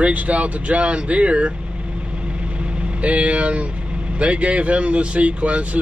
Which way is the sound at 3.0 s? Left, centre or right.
Right.